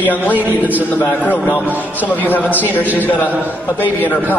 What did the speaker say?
Young lady that's in the back room. Now, some of you haven't seen her. She's got a baby in her pouch.